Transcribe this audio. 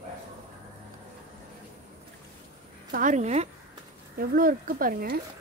பாருங்க எவ்வளோ இருக்குது பாருங்க.